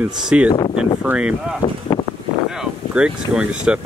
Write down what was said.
Can see it in frame. Greg's going to step